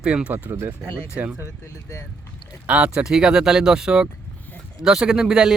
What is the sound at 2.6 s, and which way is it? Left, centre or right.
Speech, centre.